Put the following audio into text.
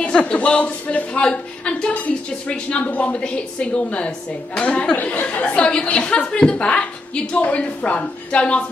The world is full of hope, and Duffy's just reached number one with the hit single Mercy. Okay? So you've got your husband in the back, your daughter in the front. Don't ask.